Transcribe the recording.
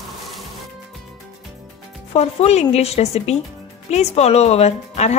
For full English recipe, please follow our Arha.